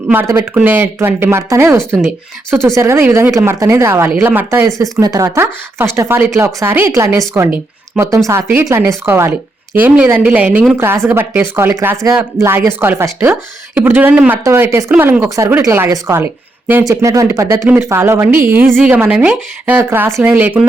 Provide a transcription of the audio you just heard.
మడత పెట్టుకునేటువంటి మడత అనేది వస్తుంది. సో చూసారు కదా, ఈ విధంగా ఇట్లా మడత అనేది రావాలి. ఇలా మడత వేసేసుకున్న తర్వాత first of all ఇట్లా ఒకసారి ఇట్లా అనేసుకోండి. మొత్తం సాఫీగా ఇట్లా అనేసుకోవాలి. ఏం లేదండి, లైనింగ్ను క్రాస్గా పట్టేసుకోవాలి, క్రాస్గా లాగేసుకోవాలి ఫస్ట్. ఇప్పుడు చూడండి, మడత పెట్టేసుకుని మనం ఇంకొకసారి కూడా ఇట్లా లాగేసుకోవాలి. నేను చెప్పినటువంటి పద్ధతులు మీరు ఫాలో అవ్వండి. ఈజీగా మనమే క్రాస్లు అనేవి లేకుండా.